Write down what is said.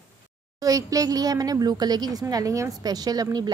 तो एक प्लेट ली है मैंने ब्लू कलर की, जिसमें डालेंगे हम स्पेशल अपनी।